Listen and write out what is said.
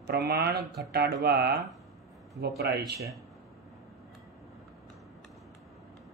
પ્રમાણ ઘટાડવા વપરાય છે.